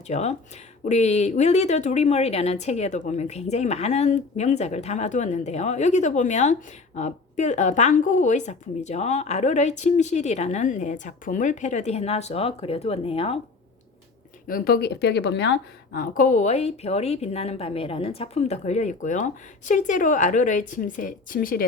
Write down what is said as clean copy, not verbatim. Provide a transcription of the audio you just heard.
우리 Willy the Dreamer이라는 책에도 보면 굉장히 많은 명작을 담아두었는데요. 여기도 보면 반 고흐의 작품이죠. 아를의 침실이라는 작품을 패러디해놔서 그려두었네요. 여기 벽에 보면 고흐의 별이 빛나는 밤에라는 작품도 걸려 있고요. 실제로 아를의 침실에